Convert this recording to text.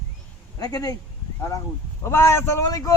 রেখে দেই। আর রাখুন। ও ভাই, আসসালামু আলাইকুম।